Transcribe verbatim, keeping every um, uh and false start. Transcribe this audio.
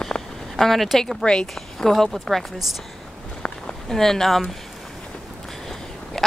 I'm gonna take a break, go help with breakfast, and then, um,